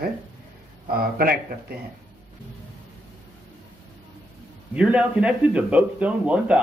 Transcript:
है कनेक्ट करते हैं। You're now connected to Boatstone 1000.